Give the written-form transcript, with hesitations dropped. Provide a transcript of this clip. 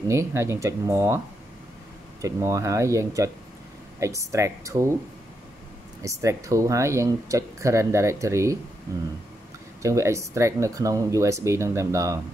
នេះហើយយើងចុច more ចុច more ហើយយើងចុច extract to extract to ហើយយើងចុច current directory អញ្ចឹងវា extract នៅក្នុង USB នឹងតែម្ដង។